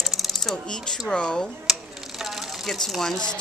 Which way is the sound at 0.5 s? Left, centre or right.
Centre.